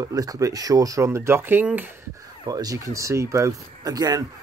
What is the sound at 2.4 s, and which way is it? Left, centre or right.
Speech, right.